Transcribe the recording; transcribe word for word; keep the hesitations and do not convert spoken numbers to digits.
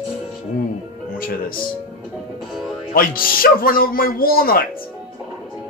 Ooh, I want to show this. I jumped right over my walnut!